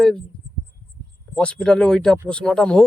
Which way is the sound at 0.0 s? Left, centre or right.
Centre.